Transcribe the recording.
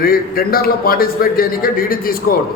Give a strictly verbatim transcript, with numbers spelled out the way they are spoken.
టెండర్లో participate చేయడానికే DD తీసుకోవద్దు.